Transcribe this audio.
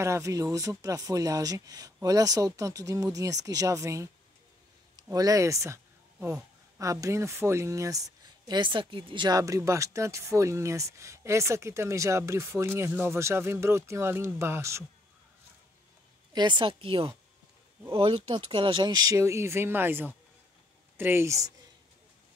Maravilhoso para folhagem. Olha só o tanto de mudinhas que já vem. Olha essa, ó, abrindo folhinhas. Essa aqui já abriu bastante folhinhas. Essa aqui também já abriu folhinhas novas, já vem brotinho ali embaixo. Essa aqui, ó. Olha o tanto que ela já encheu e vem mais, ó. 3.